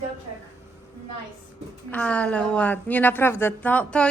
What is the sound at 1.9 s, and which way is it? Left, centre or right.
A woman's voice, centre.